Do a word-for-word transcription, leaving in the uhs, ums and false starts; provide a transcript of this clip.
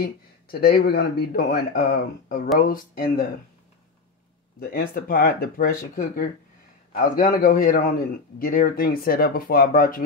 Today we're gonna be doing um, a roast in the, the Instant Pot, the pressure cooker. I was gonna go ahead on and get everything set up before I brought you.